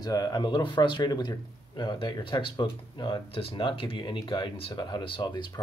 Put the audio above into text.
I'm a little frustrated with that your textbook does not give you any guidance about how to solve these problems.